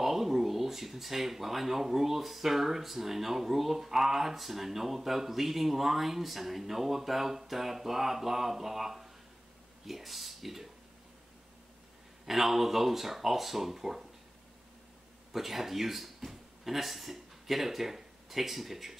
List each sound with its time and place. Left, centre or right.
0.0 s speech: centre
12.3 s speech: centre
15.3 s speech: centre